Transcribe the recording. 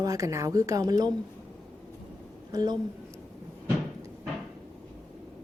ว่าก็หนาวคือเก่า มันลม มันลม